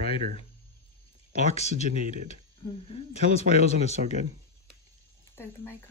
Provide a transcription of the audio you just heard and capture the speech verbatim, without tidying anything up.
Brighter, oxygenated. Mm-hmm. Tell us why ozone is so good.